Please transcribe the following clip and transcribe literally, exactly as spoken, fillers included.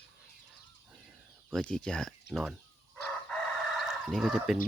เพื่อที่จะนอน อันนี้ก็จะเป็น